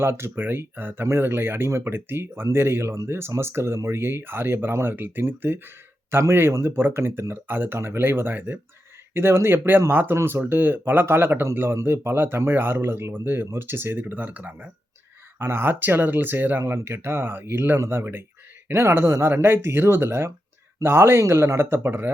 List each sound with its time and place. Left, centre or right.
0.0 s speech: right